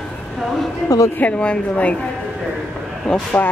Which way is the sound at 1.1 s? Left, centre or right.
Left.